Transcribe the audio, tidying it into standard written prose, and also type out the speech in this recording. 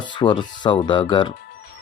Saudagar.